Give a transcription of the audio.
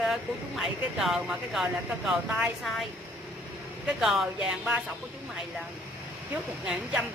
Của chúng mày cái cờ mà cái cờ là cái cờ tay sai, cái cờ vàng ba sọc của chúng mày là trước 1900.